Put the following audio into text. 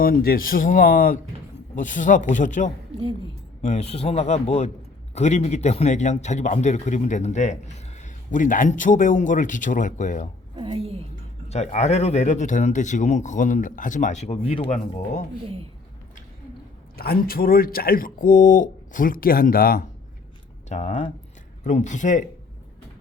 이제 수선화, 뭐 수선화 보셨죠? 네네. 네, 수선화가 뭐 그림이기 때문에 그냥 자기 마음대로 그리면 되는데 우리 난초 배운 거를 기초로 할 거예요. 아, 예. 자, 아래로 내려도 되는데 지금은 그거는 하지 마시고 위로 가는 거. 네. 난초를 짧고 굵게 한다. 자, 그럼 붓에